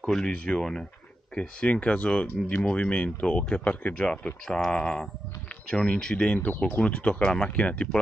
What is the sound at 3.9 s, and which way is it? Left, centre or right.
Speech, centre.